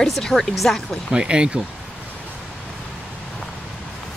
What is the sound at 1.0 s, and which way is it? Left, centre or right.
Speech, centre.